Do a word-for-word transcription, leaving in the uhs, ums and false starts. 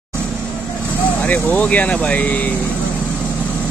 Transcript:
अरे हो गया ना भाई।